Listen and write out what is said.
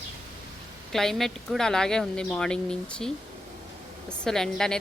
Climate కూడా అలాగే ఉంది మార్నింగ్ నుంచి, అస్సలు ఎండ అనేది.